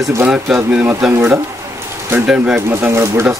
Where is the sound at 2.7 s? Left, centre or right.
Right.